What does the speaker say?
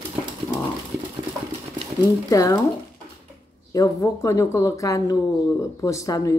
Ó. Então, eu vou, quando eu colocar postar no